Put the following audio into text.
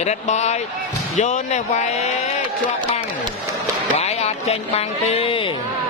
រិទ្ធបោះឲ្យយោននេះវាយជាប់បាំងវាយអត់ចេញបាំងទេ។